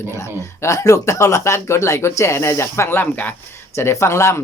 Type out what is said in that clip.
นี่ล่ะ ลูกเต้าเหล่าหลานกดไลค์กดแชร์แหน่ อยากฟังลำกะจะได้ฟังลำ